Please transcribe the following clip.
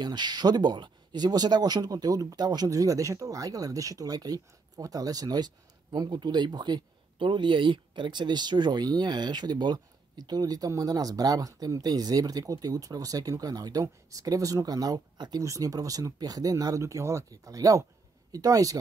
Show de bola. E se você tá gostando do conteúdo, tá gostando do vídeo, deixa teu like, galera. Deixa teu like aí, fortalece nós. Vamos com tudo aí, porque todo dia aí, quero que você deixe seu joinha, é show de bola. E todo dia estamos mandando as brabas, tem zebra, tem conteúdos pra você aqui no canal. Então, inscreva-se no canal, ative o sininho pra você não perder nada do que rola aqui, tá legal? Então é isso, galera.